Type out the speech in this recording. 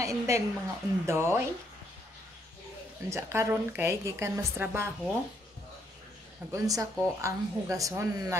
Inday, mga undoy. Unsa karon kay gikan mas trabaho. Magunsa ko ang hugason.